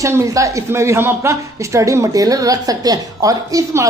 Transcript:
मिलता है, इसमें भी हम अपना स्टडी मटेरियल रख सकते हैं। और इस